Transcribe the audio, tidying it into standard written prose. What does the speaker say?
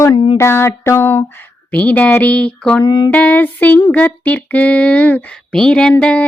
கொண்டாட்டம். பிடரி கொண்ட சிங்கத்திற்கு பிறந்த.